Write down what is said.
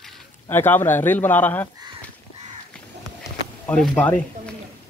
क्या बना है, रील बना रहा है। और ये बारिश।